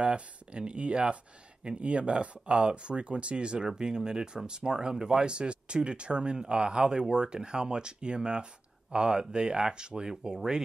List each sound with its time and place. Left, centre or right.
0.0 s speech: right